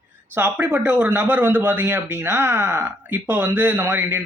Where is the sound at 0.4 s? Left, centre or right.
Right.